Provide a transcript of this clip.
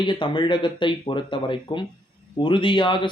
தமிழகத்தை பொறுத்த வரைக்கும் உறுதியாக.